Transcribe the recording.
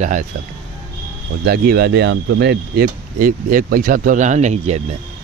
रहा है सब। और दागी वाले आम तो मैं एक पैसा तो रहा नहीं जेब में।